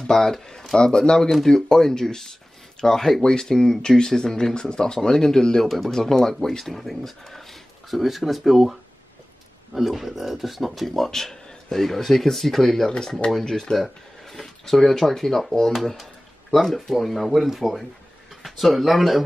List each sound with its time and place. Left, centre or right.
0.0 s speech: centre
6.6 s speech: centre
9.8 s speech: centre
15.7 s a sound: centre
16.7 s speech: centre